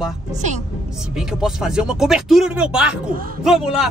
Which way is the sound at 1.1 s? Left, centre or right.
Centre.